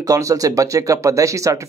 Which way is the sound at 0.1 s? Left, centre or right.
Right.